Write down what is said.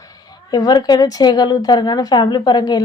ఎవరికైనా చేయగలుగుతారు కానీ ఫ్యామిలీ పరంగా.